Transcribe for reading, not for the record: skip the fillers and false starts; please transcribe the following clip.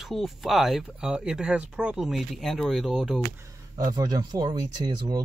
25, it has problem with the Android Auto version 4, which is